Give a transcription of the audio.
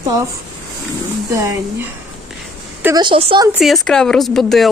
Став день. Тебе що, сонце яскраво розбудило?